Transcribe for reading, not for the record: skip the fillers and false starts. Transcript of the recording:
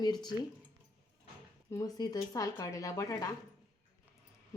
मिरची, मस्त इथं साल काढलेला बटाटा.